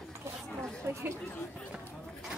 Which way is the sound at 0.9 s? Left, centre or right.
Right.